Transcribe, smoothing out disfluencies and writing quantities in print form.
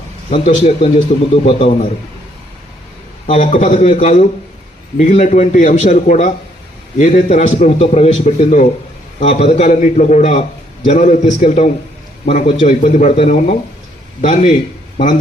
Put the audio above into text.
సంతోషం వ్యక్తం చేస్తూ ముందుకు పోతా ఉన్నారు. ఆ ఒక్క పథకమే కాదు, మిగిలినటువంటి అంశాలు కూడా ఏదైతే రాష్ట్ర ప్రభుత్వం ప్రవేశపెట్టిందో ఆ పథకాలన్నింటిలో కూడా జనంలో తీసుకెళ్ళటం మనం కొంచెం ఇబ్బంది పడుతూనే ఉన్నాం. దాన్ని మనందరం.